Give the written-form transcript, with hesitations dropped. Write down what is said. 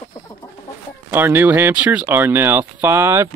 Our New Hampshires are now 5